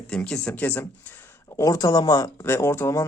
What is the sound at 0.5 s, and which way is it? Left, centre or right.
Speech, left.